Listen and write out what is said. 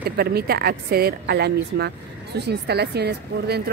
Te permita acceder a la misma. Sus instalaciones por dentro.